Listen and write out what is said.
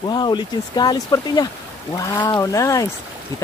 Wow, licin sekali sepertinya. Wow, nice. Kita